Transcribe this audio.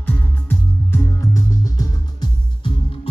(no speech)